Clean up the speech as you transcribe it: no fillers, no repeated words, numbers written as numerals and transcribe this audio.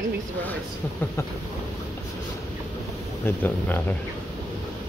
You'd be surprised. It doesn't matter.